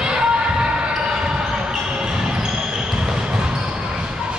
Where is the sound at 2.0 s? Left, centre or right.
Centre.